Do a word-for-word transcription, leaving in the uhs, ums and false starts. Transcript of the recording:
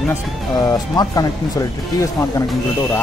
Smart கனெக்ட்னு சொல்லிட்டு, TVS smart கனெக்ட்னு சொல்லிட்டு ஒரு.